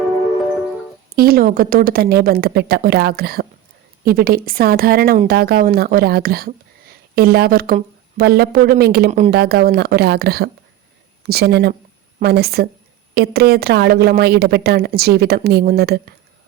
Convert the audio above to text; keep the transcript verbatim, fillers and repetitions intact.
ഈ ലോകത്തോട് തന്നെ ബന്ധപ്പെട്ട ഒരാഗ്രഹം, ഇവിടെ സാധാരണ ഉണ്ടാകാവുന്ന ഒരാഗ്രഹം, എല്ലാവർക്കും വല്ലപ്പോഴുമെങ്കിലും ഉണ്ടാകാവുന്ന ഒരാഗ്രഹം. ജനനം, മനസ്സ്, എത്രയെത്ര ആളുകളുമായി ഇടപെട്ടാണ് ജീവിതം നീങ്ങുന്നത്.